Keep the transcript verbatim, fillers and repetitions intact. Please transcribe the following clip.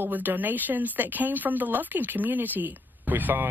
With donations that came from the Lufkin community. We saw